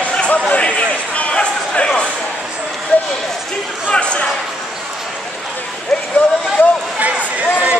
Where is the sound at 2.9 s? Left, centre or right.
Left.